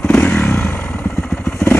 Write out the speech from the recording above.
(no speech)